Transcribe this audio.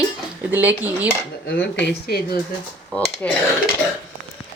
ഇതിലേക്ക് ഈ ഒന്ന് ടേസ്റ്റ് ചെയ്ത് നോക്ക്. ഓക്കെ.